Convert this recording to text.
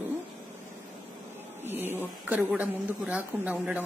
ఏ ఒక్కరు కూడా ముందుకు రాకుండా ఉండడం.